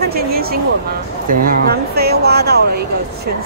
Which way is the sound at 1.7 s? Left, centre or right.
Right.